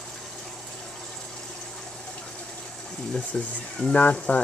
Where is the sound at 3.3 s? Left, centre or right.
Left.